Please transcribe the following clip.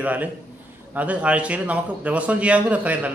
ചെയ്താൽ അത് ആഴ്ചയിൽ നമുക്ക് ദിവസവും ചെയ്യാമെങ്കിൽ അത്രയും നല്ലത്.